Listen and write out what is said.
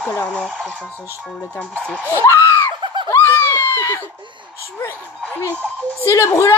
Couleur noire pour faire ça, je trouve le terme possible. Oui, c'est le brûleur.